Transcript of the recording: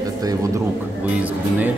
Это его друг Луис Брюнель.